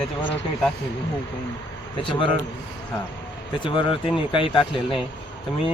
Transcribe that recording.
त्याच्याबरोबर काही टाकलेलं नाही. त्याच्याबरोबर, हां, त्याच्याबरोबर त्यांनी काही टाकलेलं नाही. तर मी.